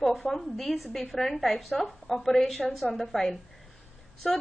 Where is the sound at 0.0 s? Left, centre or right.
Centre.